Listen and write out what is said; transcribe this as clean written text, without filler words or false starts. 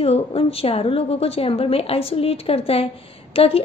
उन चारों लोगों को चैम्बर में आइसोलेट करता है ताकि।